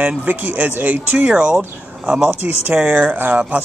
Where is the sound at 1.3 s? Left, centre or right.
Centre.